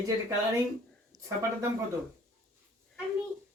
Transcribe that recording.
এই যে কালারিং ছাপাটার দাম কত? আমি।